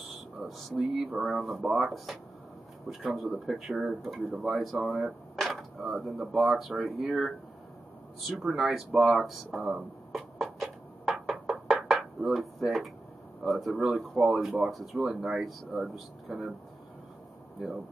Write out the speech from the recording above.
sleeve around the box, which comes with a picture of your device on it. Then the box right here, super nice box, really thick. It's a really quality box. It's really nice. Just kind of, you know,